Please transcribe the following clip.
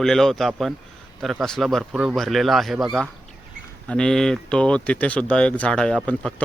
ठेवलेलं होतं आपण, तर कसलं भरपूर भरलेलं आहे बघा. आणि तो तिथे सुद्धा एक झाड आहे. आपण फक्त.